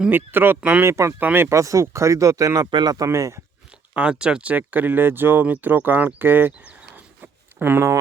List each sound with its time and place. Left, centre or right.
0.1 s speech: right
0.9 s speech: right
1.2 s speech: right
1.5 s speech: right
2.6 s speech: right
2.9 s speech: right
3.9 s speech: centre
6.6 s a sound: centre; by 7.9 s right